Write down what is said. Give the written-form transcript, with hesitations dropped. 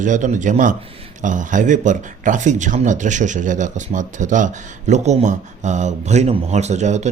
સર્જાયો હતો અને જેમાં હાઈવે પર ટ્રાફિક જામના દ્રશ્યો સર્જાતા અકસ્માત થતાં લોકોમાં ભયનો માહોલ સર્જાયો હતો.